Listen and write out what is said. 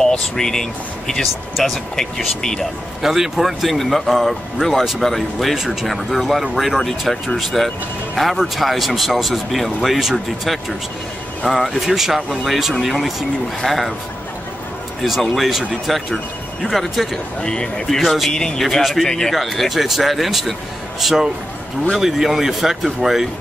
False reading. He just doesn't pick your speed up. Now, the important thing to realize about a laser jammer, there are a lot of radar detectors that advertise themselves as being laser detectors. If you're shot with laser and the only thing you have is a laser detector, you got a ticket. Yeah, if you're speeding, you got it. It's that instant. So really the only effective way